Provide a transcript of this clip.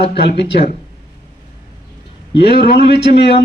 కల్పించారు. ఏ రుణం ఇచ్చి మీ